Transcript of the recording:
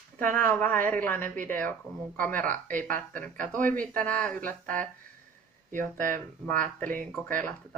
Tänään on vähän erilainen video, kun mun kamera ei päättänytkään toimia tänään yllättäen, joten mä ajattelin kokeilla tätä.